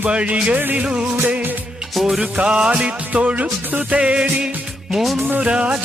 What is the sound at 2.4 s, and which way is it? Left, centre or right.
Music, right.